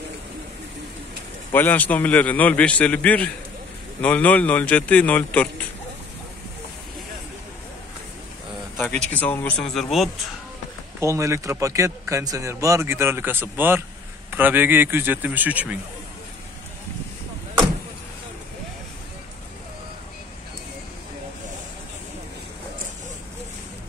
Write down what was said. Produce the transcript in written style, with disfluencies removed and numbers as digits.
Байланыш номерлери 0551 00 07 04. Так, ички салон көрсөңүздөр болот. Полный электропакет, кондиционер бар, гидравликасы бар. Пробеги 273 миң.